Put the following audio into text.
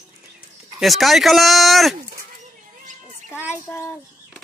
Sky colour. Sky colour.